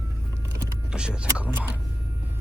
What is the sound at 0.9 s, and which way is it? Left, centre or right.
Speech, centre.